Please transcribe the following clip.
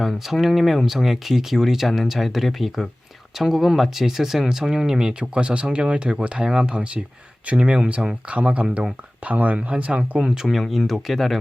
성령님의 음성에 귀 기울이지 않는 자들의 비극. 천국은 마치 스승 성령님이 교과서 성경을 들고 다양한 방식, 주님의 음성, 감화 감동, 방언, 환상, 꿈, 조명, 인도, 깨달음.